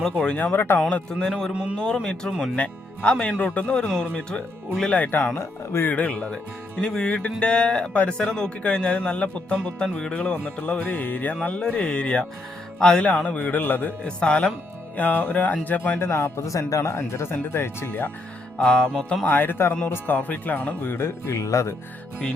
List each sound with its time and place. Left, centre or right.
0.0 s music: centre
0.5 s speech: left
0.9 s speech: left
1.5 s speech: right
2.6 s speech: left
13.2 s speech: left
14.0 s speech: left
14.9 s speech: left
16.0 s speech: left
17.1 s speech: left
18.6 s music: centre
19.2 s speech: left
20.1 s speech: left
21.0 s speech: left